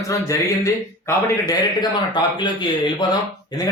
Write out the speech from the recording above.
జరిగింది. కాబట్టి ఇక్కడ డైరెక్ట్ గా మన టాపిక్ లోకి వెళ్ళిపోదాం. ఎందుకంటే